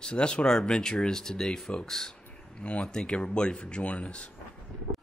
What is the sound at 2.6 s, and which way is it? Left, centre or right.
Speech, left.